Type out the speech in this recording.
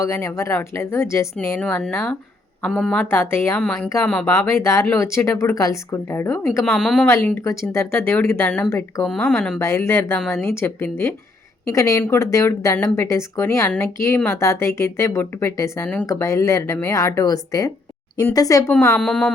కానీ ఎవరు రావట్లేదు. జస్ట్ నేను, అన్న, అమ్మమ్మ, తాతయ్య, ఇంకా మా బాబాయ్ దారిలో వచ్చేటప్పుడు కలుసుకుంటాడు. ఇంకా మా అమ్మమ్మ వాళ్ళ ఇంటికి వచ్చిన తర్వాత దేవుడికి దండం పెట్టుకోమ్మా, మనం బయలుదేరదామని చెప్పింది. ఇంకా నేను కూడా దేవుడికి దండం పెట్టేసుకొని అన్నకి మా తాతయ్యకి అయితే బొట్టు పెట్టేశాను. ఇంకా బయలుదేరడమే ఆటో వస్తే. ఇంతసేపు మా అమ్మమ్మ.